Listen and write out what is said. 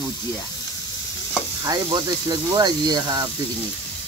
भुजिया। खाए बहुत अच्छा लगबो आज ये हाँ पिकनिक।